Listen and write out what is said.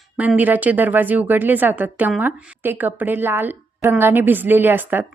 मंदिराचे दरवाजे उघडले जातात तेव्हा ते कपडे लाल रंगाने भिजलेले असतात.